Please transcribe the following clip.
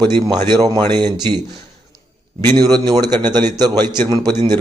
महादेवराव माने यांची बिनविरोध निवड करण्यात आली, तर व्हाईस चेअरमनपदी.